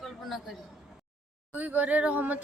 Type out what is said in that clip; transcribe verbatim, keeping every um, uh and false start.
কল্পনা করি। দুই ঘরে রহমত।